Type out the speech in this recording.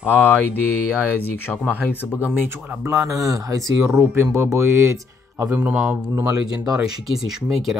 Haide, aia zic. Și acum hai să băgăm meciul ăla blană, hai să-i rupem, bă, băieți. Avem numai legendare și chestii șmechere.